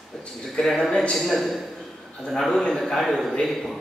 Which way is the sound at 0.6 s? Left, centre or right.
Centre.